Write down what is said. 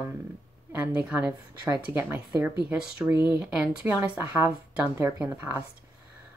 And they kind of tried to get my therapy history. And to be honest, I have done therapy in the past.